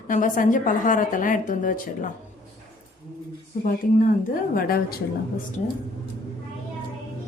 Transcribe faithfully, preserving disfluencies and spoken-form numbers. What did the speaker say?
நம்ம செஞ்ச பலகாரத்தெல்லாம் எடுத்து வந்து வச்சிடலாம். இப்போ பார்த்திங்கன்னா வந்து வடை வச்சிடலாம் ஃபஸ்ட்டு.